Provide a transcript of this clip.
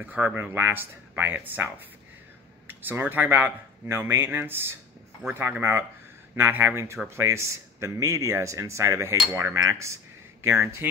The carbon would last by itself. So when we're talking about no maintenance, we're talking about not having to replace the medias inside of a Hague WaterMax, guaranteeing